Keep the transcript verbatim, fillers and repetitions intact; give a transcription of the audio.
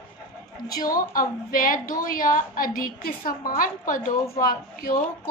जो अव्यय दो या अधिक समान पदों, वाक्यों।